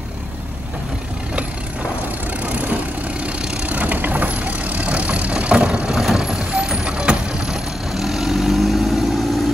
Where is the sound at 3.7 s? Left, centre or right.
Right.